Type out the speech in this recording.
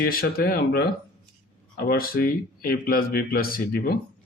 এর সাথে আমরা আবার C A plus B plus C দিব।